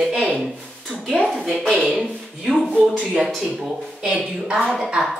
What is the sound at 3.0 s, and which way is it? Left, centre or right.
Speech, right.